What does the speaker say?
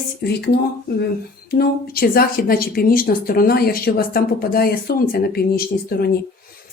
Вікно, ну, чи західна, чи північна сторона, якщо у вас там попадає сонце на північній стороні.